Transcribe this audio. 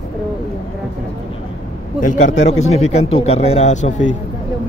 Y un gran, gran ser humano. ¿El cartero qué significa en tu carrera, Sofi?